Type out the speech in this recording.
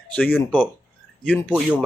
So yun po yung